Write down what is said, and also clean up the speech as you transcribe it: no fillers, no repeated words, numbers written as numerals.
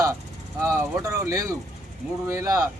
Voter లేదు. 3000.